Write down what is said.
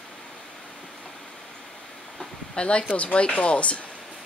I like those white balls.